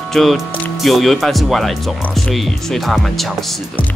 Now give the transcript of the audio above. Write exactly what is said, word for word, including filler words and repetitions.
就有有一半是外来种啊，所以所以它还蛮强势的。